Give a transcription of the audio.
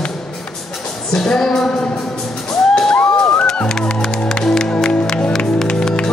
Цветаева.